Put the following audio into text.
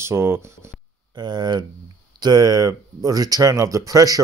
Also the return of the pressure.